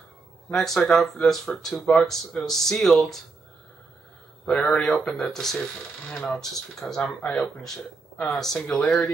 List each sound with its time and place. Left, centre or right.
0.5 s speech: centre
4.5 s speech: centre
6.8 s speech: centre
7.2 s speech: centre